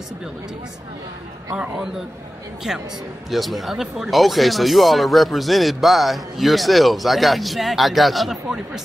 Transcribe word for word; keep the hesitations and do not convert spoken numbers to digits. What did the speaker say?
Disabilities are on the council. Yes, ma'am. The other forty percent Okay, so you all are represented by yourselves. I got exactly. you. I got you. The other forty percent.